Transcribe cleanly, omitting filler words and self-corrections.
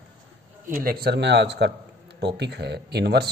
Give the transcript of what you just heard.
ये लेक्चर में आज का टॉपिक है इनवर्स।